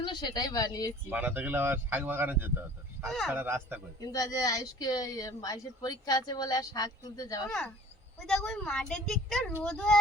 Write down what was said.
সেটাই বানিয়েছি। বানাতে গেলে আবার শাক বাগানে যেতে হতো, শাক ছাড়া রাস্তা করে। কিন্তু আজ আয়ুষের পরীক্ষা আছে বলে আর শাক তুলতে যাওয়া। ওই দেখো, ওই মাঠের দিকটা রোদ হয়ে।